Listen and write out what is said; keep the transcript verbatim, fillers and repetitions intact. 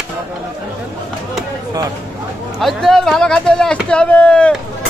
খাদ্যের ভালো খাদ্য আসতে হবে।